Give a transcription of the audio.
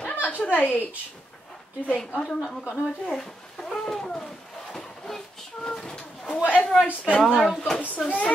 How much are they each? Do you think? I don't know. I've got no idea. Well, whatever I spend, they're all got some.